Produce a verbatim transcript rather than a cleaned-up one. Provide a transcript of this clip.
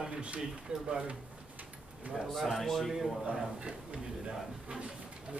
Signing sheet, everybody. Am I the last Got a signing sheet one in? going around. We get it out.